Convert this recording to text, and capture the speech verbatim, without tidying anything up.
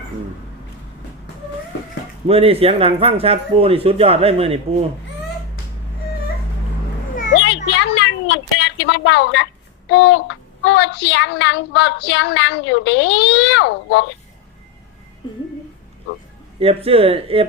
อืมมื้อนี้เสียงดังฟังชัดปูนี่สุดยอดเลยมื้อนี้ปู โอ้ยเสียงดังมันแต่ที่มาเบานะปูปูเสียงดังบ่เสียงดังอยู่เดียวบอก เอฟซื้อเอฟ